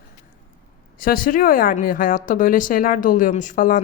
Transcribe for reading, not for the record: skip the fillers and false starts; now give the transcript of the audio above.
Şaşırıyor yani, hayatta böyle şeyler de oluyormuş falan.